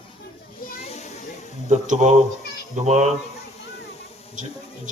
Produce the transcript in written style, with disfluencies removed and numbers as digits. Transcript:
Dattubhau Dhumal.